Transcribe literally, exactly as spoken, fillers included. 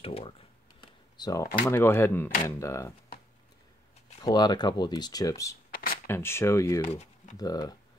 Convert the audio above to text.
To work. So I'm gonna go ahead and, and uh, pull out a couple of these chips and show you the